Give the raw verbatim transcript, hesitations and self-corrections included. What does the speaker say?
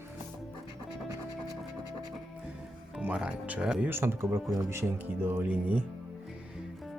Pomarańcze. Już nam tylko brakują wisienki do linii.